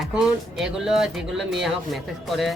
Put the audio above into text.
এখন এগুলো যেগুলো মেয়ে আমাকে মেসেজ করে।